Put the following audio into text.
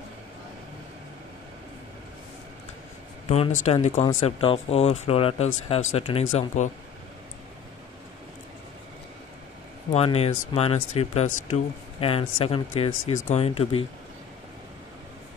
To understand the concept of overflow, let us have certain example. One is minus 3 plus 2, and second case is going to be